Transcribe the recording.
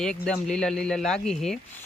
એકદમ લીલા લીલા લાગી છે.